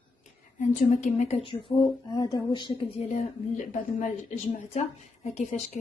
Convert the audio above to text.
هانتوما كما كتشوفوا هذا هو الشكل ديالها بعد ما جمعتها، ها كيفاش.